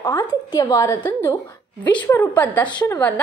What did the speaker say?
ಆದಿತ್ಯವಾರದಂದು ವಿಶ್ವರೂಪ ದರ್ಶನವನ್ನು.